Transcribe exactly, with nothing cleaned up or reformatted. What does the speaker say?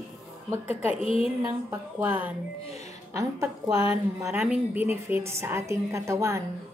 Magkakain ng pakwan. Ang pakwan, maraming benefits sa ating katawan.